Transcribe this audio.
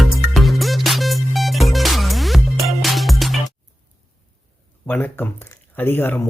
வணக்கம். அதிகாரம்.